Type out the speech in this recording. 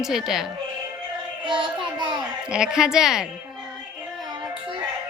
এটা 1000। 1000।